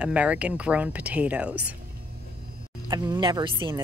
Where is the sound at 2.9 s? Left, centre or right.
Centre.